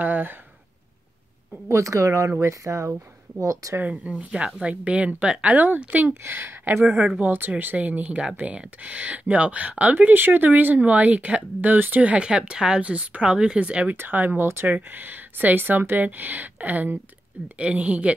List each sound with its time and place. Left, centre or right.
0.0 s speech: right
1.7 s speech: right
3.9 s speech: centre
7.0 s speech: centre
7.2 s speech: right